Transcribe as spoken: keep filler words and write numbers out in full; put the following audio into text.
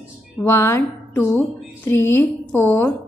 One, two, three, four.